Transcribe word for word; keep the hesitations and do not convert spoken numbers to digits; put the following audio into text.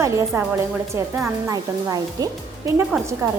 വലിയ സവോളയും കൂടെ ചേർത്ത് നന്നായിട്ടൊന്ന് വഴറ്റി പിന്നെ കുറച്ച് കറി.